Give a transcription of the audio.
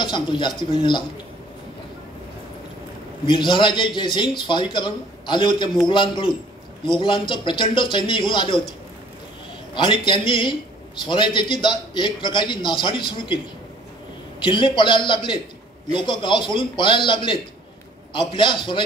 सांगतो, जास्ती वेळ नाही लावत. मिर्झाराजे जयसिंग स्वारी करून आले होते मोगलांकडून, मोगलांचं प्रचंड सैन्य घेऊन आले होते आणि त्यांनी स्वराज्याची एक प्रकारची नासाडी सुरू केली. किल्ले पळायला लागलेत, लोक गाव सोडून पळायला लागलेत. आपल्या स्वराज्य.